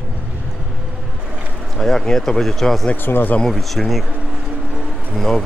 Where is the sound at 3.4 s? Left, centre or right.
Centre.